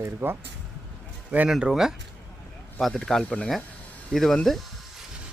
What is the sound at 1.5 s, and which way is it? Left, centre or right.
Speech, centre.